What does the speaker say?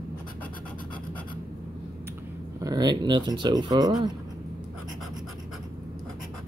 Alright, nothing so far.